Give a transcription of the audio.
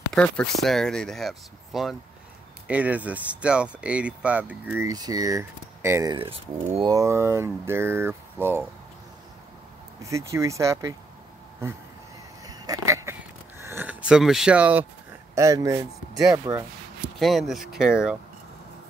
Perfect Saturday to have some fun. It is a stealth 85 degrees here, and it is wonderful. You think Huey's happy? So Michelle Edmonds, Deborah, Candace Carroll,